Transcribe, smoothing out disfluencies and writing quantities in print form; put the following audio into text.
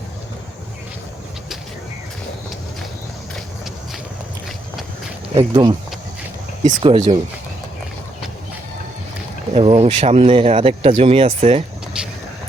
একদম স্কোয়ার জমি। এবং সামনে আরেকটা জমি আছে।